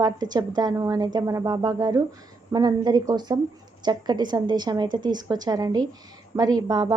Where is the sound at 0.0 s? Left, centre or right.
Centre.